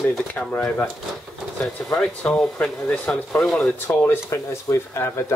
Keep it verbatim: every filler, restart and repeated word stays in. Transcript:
Move the camera over. So it's a very tall printer, this one. It's probably one of the tallest printers we've ever done.